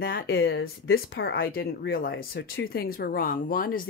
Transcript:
That is, this part I didn't realize. So two things were wrong. One is